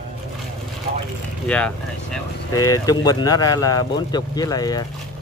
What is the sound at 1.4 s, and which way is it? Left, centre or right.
Speech, centre.